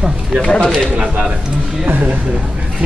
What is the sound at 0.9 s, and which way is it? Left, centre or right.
Speech, right.